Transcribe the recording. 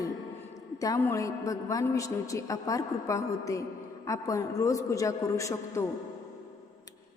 त्यामुळे भगवान विष्णूची अपार कृपा होते. आपण रोज पूजा करू शकतो.